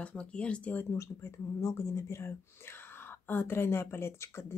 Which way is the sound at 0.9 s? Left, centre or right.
Left.